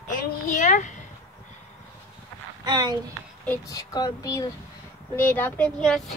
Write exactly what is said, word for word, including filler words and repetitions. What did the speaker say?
In here, and it's gonna be lit up in here.